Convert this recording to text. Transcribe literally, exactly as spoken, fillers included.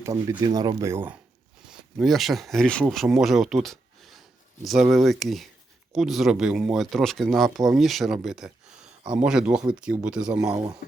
Там біди наробило. Ну, я ще грішу, що може отут за великий кут зробив, може трошки на плавніше робити, а може двох витків бути замало.